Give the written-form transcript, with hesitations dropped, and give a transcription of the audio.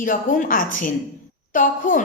রকম আছেন। তখন।